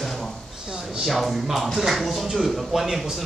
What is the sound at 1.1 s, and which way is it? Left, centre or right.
A man's voice, centre.